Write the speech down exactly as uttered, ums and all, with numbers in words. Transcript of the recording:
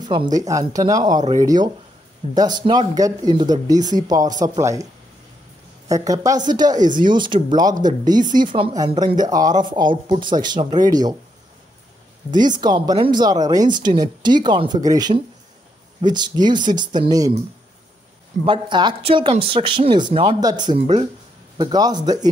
From the antenna or radio does not get into the D C power supply. A capacitor is used to block the D C from entering the R F output section of radio. These components are arranged in a T configuration, which gives it the name. But actual construction is not that simple because the